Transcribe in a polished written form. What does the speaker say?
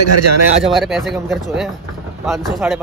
घर जाना है। आज हमारे पैसे कम खर्च हुए हैं, 500 550।